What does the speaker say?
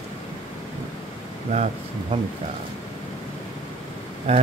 Nux vomica.